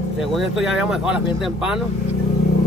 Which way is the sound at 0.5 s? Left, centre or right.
Centre.